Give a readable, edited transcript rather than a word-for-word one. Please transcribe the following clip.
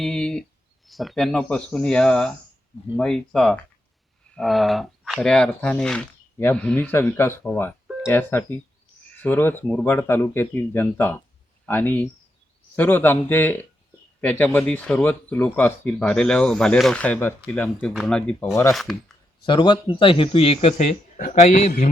97पासून या भीमाईचा खऱ्या अर्थाने या भूमीचा विकास व्हावा यासाठी सर्वच मुरबाड तालुक्यातील जनता आणि सर्वच आमचे त्याच्यामध्ये सर्वच लोक असतील, भालेराव साहेब असतील, आमचे गुरुनाथजी पवार असतील, सर्वांचा हेतू एकच आहे का हे भीमा.